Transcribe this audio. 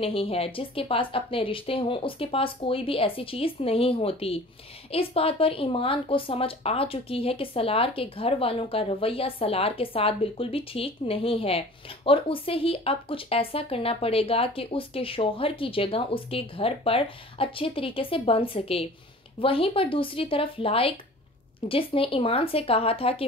नहीं है। जिसके पास अपने रिश्ते हों उसके पास कोई भी ऐसी चीज़ नहीं होती। इस बात पर ईमान को समझ आ चुकी है कि सलार के घर वालों का रवैया सलार के साथ बिल्कुल भी ठीक नहीं है और उसे ही अब कुछ ऐसा करना पड़ेगा कि उसके शौहर की जगह उसके घर पर अच्छे तरीके से बन सके। वहीं पर दूसरी तरफ लाइक, जिसने ईमान से कहा था कि